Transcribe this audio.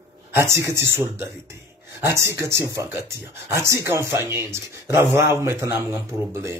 Atsika tsy solidarité, atsika tsy mifankatia, atsika mifagnenjiky, ravoravo mahita namagna amy problème.